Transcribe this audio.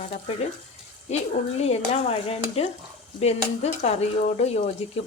അപ്പോൾ ഈ ഉള്ളിയെല്ലാം വഴണ്ട് വെന്ത് കറിയോട് യോജിക്കും.